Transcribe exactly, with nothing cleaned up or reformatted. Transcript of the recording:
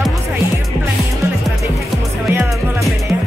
Vamos a ir planeando la estrategia como se vaya dando la pelea.